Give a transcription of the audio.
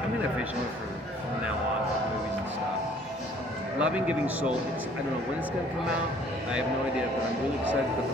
I'm gonna have facial hair from now on for movies and stuff. Loving Giving Soul, I don't know when it's gonna come out. I have no idea, but I'm really excited about the